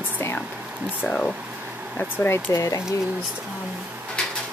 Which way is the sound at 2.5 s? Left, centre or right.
Left.